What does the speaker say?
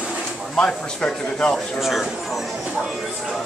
From my perspective, it helps. You know? Sure.